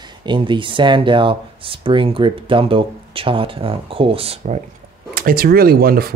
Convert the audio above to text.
In the Sandow Spring Grip Dumbbell Chart course, right? It's really wonderful.